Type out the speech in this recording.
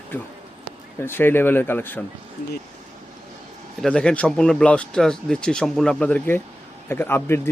একটু সেই লেভেলের কালেকশন। এটা দেখেন, সম্পূর্ণ ব্লাউজটা দিচ্ছি সম্পূর্ণ আপনাদেরকে একটা আপডেট।